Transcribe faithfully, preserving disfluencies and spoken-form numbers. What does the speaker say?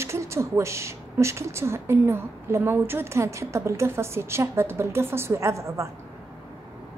مشكلته وش؟ مشكلته انه لما وجود كانت تحطه بالقفص يتشعبط بالقفص ويعضعضه.